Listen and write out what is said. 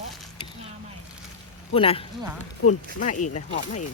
พูดนะ พุ่นมาอีกเลยหอบมาอีก